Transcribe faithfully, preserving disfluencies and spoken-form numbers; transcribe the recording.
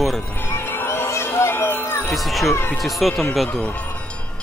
Города. В тысяча пятисотом году.